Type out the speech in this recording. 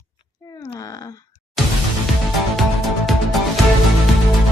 Yeah.